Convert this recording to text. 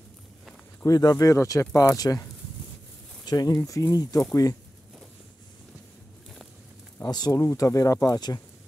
Qui davvero c'è pace, c'è infinito qui, assoluta vera pace.